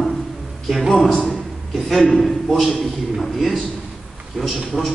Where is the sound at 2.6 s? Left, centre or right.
Centre.